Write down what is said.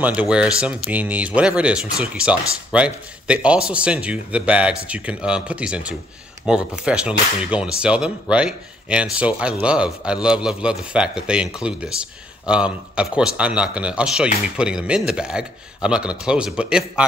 Underwear, some beanies, whatever it is from Silky Socks, right? They also send you the bags that you can put these into. More of a professional look when you're going to sell them, right? And so I love, love, love the fact that they include this. Of course, I'm not gonna, I'll show you me putting them in the bag. I'm not gonna close it, but if I